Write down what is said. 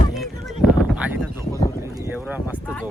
माझी तर झोपच उरलेली, एवढा मस्त झोप.